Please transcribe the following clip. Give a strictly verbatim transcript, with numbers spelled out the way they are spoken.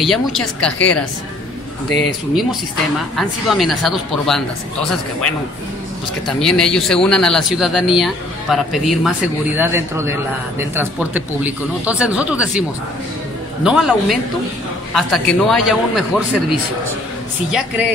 Ya muchas cajeras de su mismo sistema han sido amenazados por bandas. Entonces, que bueno, pues que también ellos se unan a la ciudadanía para pedir más seguridad dentro de la, del transporte público, ¿no? Entonces nosotros decimos, no al aumento hasta que no haya un mejor servicio. Si ya cree